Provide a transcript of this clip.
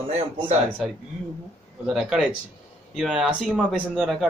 Sorry, record ஆயிடுச்சு. இவன் அசிங்கமா பேசுறது ரெக்கார்ட்.